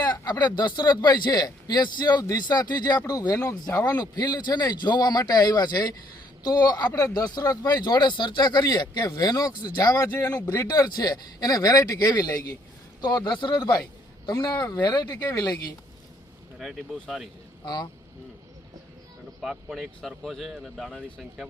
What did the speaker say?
આપણે દશરથભાઈ છે, સ્પેશિયલ દિશાથી જે આપણું વેનોક્સ જવાનું ફિલ્ડ છે ને એ જોવા માટે આવ્યા છે. તો આપણે દશરથભાઈ જોડે ચર્ચા કરીએ કે વેનોક્સ જાવા જે એનું બ્રીડર છે એને વેરાયટી કેવી લાગી. તો દશરથભાઈ, તમને વેરાયટી કેવી લાગી? વેરાયટી બહુ સારી છે. એનો પાક પણ એક સરખો છે અને દાણાની સંખ્યા.